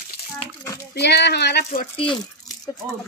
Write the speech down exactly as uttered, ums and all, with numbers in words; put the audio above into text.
यह है हमारा प्रोटीन।